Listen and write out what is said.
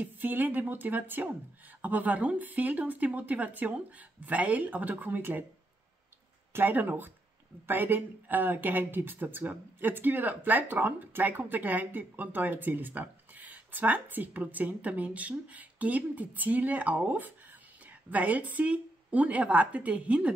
Die fehlende Motivation. Aber warum fehlt uns die Motivation? Weil, aber da komme ich gleich danach bei den Geheimtipps dazu. Jetzt gebe ich da, bleib dran, gleich kommt der Geheimtipp und da erzähle ich es da. 20% der Menschen geben die Ziele auf, weil sie unerwartete Hindernisse